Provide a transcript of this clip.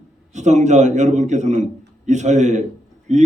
수상자 여러분께서는 이 사회에